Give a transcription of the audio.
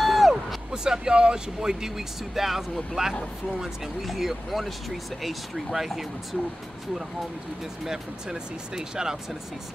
What's up, y'all? It's your boy D Weeks 2000 with Black Affluence, and we here on the streets of 8th Street right here with two of the homies we just met from Tennessee State. Shout out Tennessee State.